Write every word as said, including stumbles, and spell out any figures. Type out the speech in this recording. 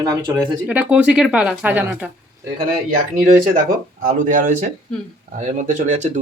আমি চলে এসেছি। এটা কৌশিকের পালা সাজানোটা। এখানে ইয়াকনি রয়েছে, দেখো আলু দেওয়া রয়েছে, আর এর মধ্যে চলে যাচ্ছে।